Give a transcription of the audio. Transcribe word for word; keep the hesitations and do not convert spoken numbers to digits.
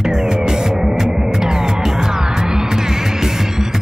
(no speech)